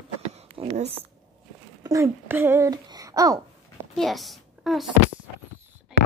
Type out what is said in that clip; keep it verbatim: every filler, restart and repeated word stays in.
And this, my bed. Oh, yes. Uh, I